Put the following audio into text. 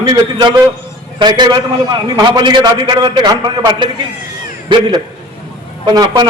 आम्ही व्यथित झालो. काही काही वेळा तुम्हाला आम्ही महापालिकेत अधिकाऱ्याला ते घाण पाण्याच्या बाटल्या देखील भेट दिल्यात, पण आपण.